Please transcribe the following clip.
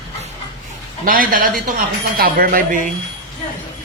Nay, dala dito ang akong pang cover, my babe.